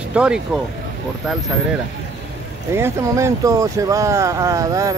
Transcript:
Histórico Portal Sagrera. En este momento se va a dar